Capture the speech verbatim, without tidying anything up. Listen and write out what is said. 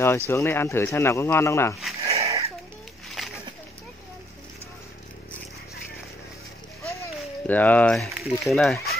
Rồi xuống đây ăn thử xem nào có ngon không nào. Rồi, đi xuống đây.